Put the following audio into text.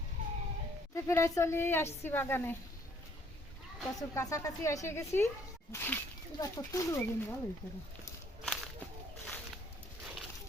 প্রায় চলেই আসছি বাগানে, কচুর কাছাকাছি এসে গেছি। এবার তো তুলু হবে না, ভালোই করে।